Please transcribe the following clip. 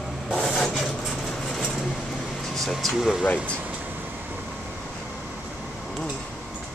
She said to the right.